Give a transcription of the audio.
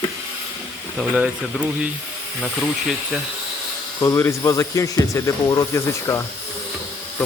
Вставляється другий, накручується. Коли різьба закінчується, йде поворот язичка.